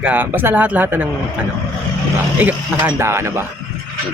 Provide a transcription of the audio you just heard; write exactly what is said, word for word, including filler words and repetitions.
Ka, basta lahat-lahat na ng ano, di ba? Eh, nakahanda ka na ba?